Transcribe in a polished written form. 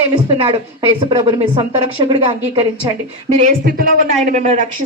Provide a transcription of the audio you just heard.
ప్రేమిస్తున్నాడు. యేసు ప్రభుని మీ సొంత రక్షకుడిగా అంగీకరించండి. మీరు ఏ స్థితిలో ఉన్న ఆయన మిమ్మల్ని రక్షిస్తాడు.